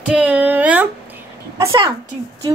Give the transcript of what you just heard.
Do a sound. Do do.